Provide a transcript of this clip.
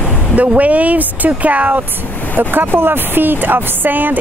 The waves took out a couple of feet of sand.